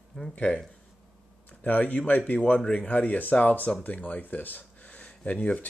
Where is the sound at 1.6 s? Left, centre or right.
Left.